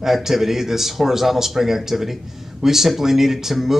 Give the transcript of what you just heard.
activity, this horizontal spring activity, we simply needed to